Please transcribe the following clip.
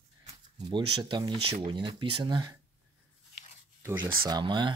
Больше там ничего не написано. То же самое.